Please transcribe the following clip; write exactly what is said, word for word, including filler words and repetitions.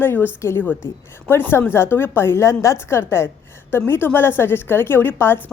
Use केली होती. पण समजा तुम्ही पहिल्यांदाच करतायत तर मी तुम्हाला सजेस्ट करेल की एवढी पाच.